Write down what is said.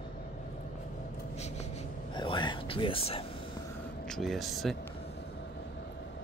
Evo je, čuje se. Čuje se.